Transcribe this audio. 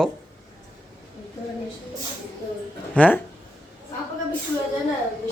হ্যাঁ।